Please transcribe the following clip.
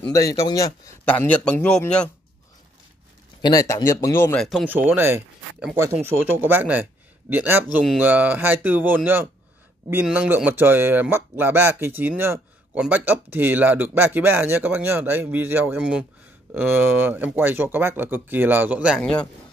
Đây các bác nhá, tản nhiệt bằng nhôm nhá. Cái này tản nhiệt bằng nhôm này, thông số này, em quay thông số cho các bác này. Điện áp dùng 24V nhá. Pin năng lượng mặt trời max là 3,9 kg nhá. Còn backup thì là được 3,3 kg nhá các bác nhá. Đấy, video em quay cho các bác là cực kỳ là rõ ràng nhá.